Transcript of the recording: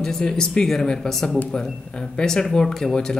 जैसे स्पीकर है मेरे पास सब ऊपर 65 वोट के वो चला।